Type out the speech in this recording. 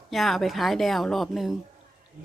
ย่าเอาไปขายแล้วรอบหนึ่ง